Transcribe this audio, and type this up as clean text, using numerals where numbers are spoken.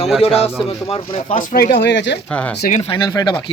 ওটা তোমার মানে ফার্স্ট ফ্রাইটা হয়ে গেছে, সেকেন্ড ফাইনাল ফ্রাইটা বাকি।